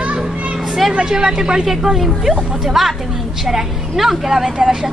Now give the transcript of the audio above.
Se facevate qualche gol in più potevate vincere, non che l'avete lasciato.